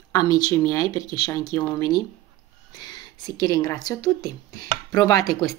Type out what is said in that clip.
Amici miei, perché c'è anche uomini. Sì che ringrazio tutti. Provate queste.